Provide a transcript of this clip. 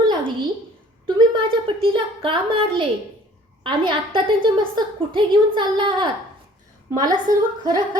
लागली, तुम्ही माझ्या पतीला का मारले आणि आत्ता त्यांचे मस्तक कुठे घेऊन चालला आहात? मला सर्व खरं खरं.